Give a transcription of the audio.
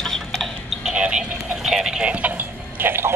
Candy, candy canes, candy corn.